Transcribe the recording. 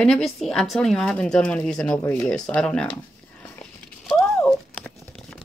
I never see, I'm telling you, I haven't done one of these in over a year, so I don't know. Oh!